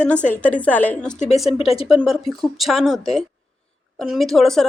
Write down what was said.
नसेल तरी चालेल, नुसती बेसन पिठाची पण बर्फी खूप छान होते. पण मी थोडंसं.